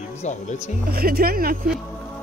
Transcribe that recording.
Bizarre, là, tiens. Redonne ma couleur.